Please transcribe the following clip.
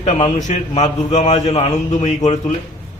মানুষের মা দুর্গা মা যেন আনন্দময়ী করে তোলে।